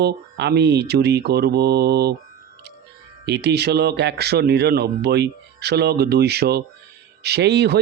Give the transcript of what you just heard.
আমি চুরি করব। ইতি শ্লোক 199। শ্লোক 200। সেই।